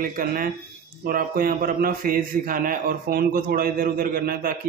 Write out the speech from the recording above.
Click करना है और आपको यहाँ पर अपना फेस दिखाना है और फ़ोन को थोड़ा इधर उधर करना है ताकि।